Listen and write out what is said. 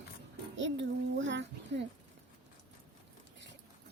І друга.